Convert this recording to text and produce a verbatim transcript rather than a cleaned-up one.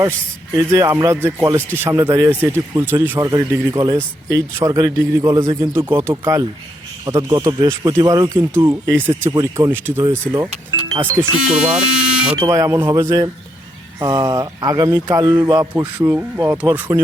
এই যে আমরা যে কলেজটির সামনে দাঁড়িয়ে আছি, এটি ফুলছড়ি সরকারি ডিগ্রি কলেজ। এই সরকারি ডিগ্রি কলেজে কিন্তু গতকাল অর্থাৎ গত বৃহস্পতিবারও কিন্তু এইচএসসি পরীক্ষা অনুষ্ঠিত হয়েছিল। আজকে শুক্রবার, হয়তোবা এমন হবে যে আহ, আগামীকাল বা পরশু অথবা শনি।